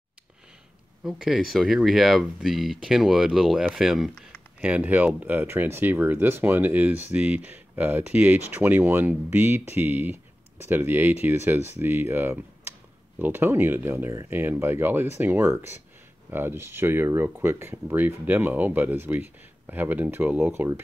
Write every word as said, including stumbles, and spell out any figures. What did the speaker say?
Okay, so here we have the Kenwood little F M handheld uh, transceiver. This one is the uh, T H twenty-one B T instead of the A T. This has the um, little tone unit down there, and by golly, this thing works. Uh, just to show you a real quick brief demo, but as we have it into a local repeater.